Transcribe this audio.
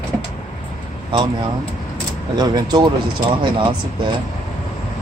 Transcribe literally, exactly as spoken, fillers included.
나오면 여기 왼쪽으로 이제 정확하게 나왔을 때.